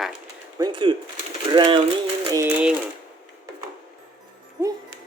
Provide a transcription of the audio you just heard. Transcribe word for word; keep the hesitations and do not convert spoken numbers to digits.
มันคือบราวนี่นั่นเอง